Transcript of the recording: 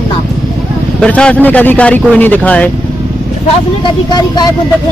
ना। प्रशासनिक अधिकारी कोई नहीं दिखा है? प्रशासनिक अधिकारी का को।